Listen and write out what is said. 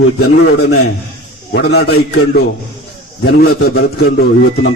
ಜನಗಳೊಡನೆ ಒಡನಾಟ ಇಟ್ಕೊಂಡು, ಜನಗಳ ಹತ್ರ ಬರೆದ್ಕೊಂಡು ಇವತ್ತು ನಮ್ಮ.